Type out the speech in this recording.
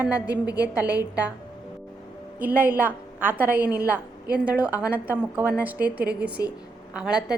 ನನ್ನ ದಿಂಬಿಗೆ ತಲೆ ಇಟ್ಟ. ಇಲ್ಲ ಇಲ್ಲ, ಆ ಥರ ಏನಿಲ್ಲ ಎಂದಳು ಅವನತ್ತ ಮುಖವನ್ನಷ್ಟೇ ತಿರುಗಿಸಿ. ಅವಳತ್ತ.